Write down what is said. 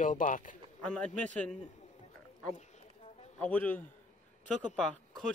Go back. I'm admitting I would have took it back, could.